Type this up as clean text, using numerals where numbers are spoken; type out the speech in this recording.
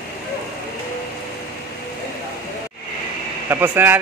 Tapos na.